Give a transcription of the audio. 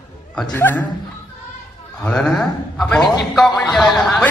เอาจริงนะ เอาแล้วนะ เอาไม่มีทีมกล้องไม่มีอะไรเหรอฮะ